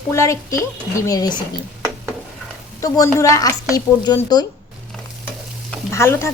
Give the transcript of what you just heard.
Popular একটি ডিমের recipe. তো বন্ধুরা, আজকে এই পর্যন্তই। ভালো থাকবেন।